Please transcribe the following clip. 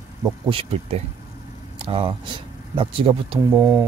먹고 싶을 때, 낙지가 보통 뭐